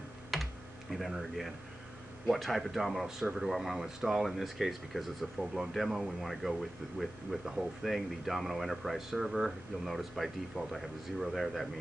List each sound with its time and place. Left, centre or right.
0.3 s computer keyboard: centre
2.2 s speech: centre